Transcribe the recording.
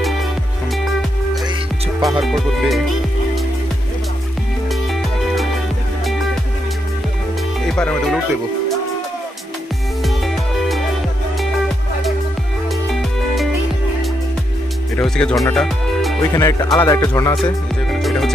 এখন পাহাড় পর্বত বেয়ে এই পাহাড়ের মধ্যে উঠতে হইব। এটা হচ্ছে ঝর্ণাটা, ওইখানে একটা আলাদা একটা ঝর্ণা আছে, এটা হচ্ছে।